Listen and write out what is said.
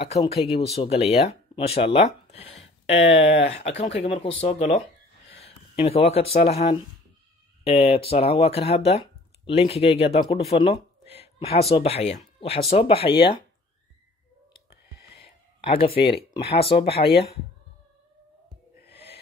Accountkaygii buu soo galayaa, maasha Allah. Accountkayga markuu soo galo iminka waa ka tusaale ahaan waa kan hadda linkigayga. Haddaan ku dhufano, maxaa soo baxaya? Waxaa soo baxaya, xagga fiiri, maxaa soo baxaya?